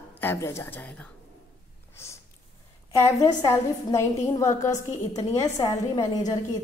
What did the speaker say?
Average आ जाएगा। Average salary 19 workers की इतनी है, सैलरी मैनेजर की।